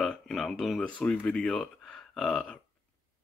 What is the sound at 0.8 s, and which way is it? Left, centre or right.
Speech, left.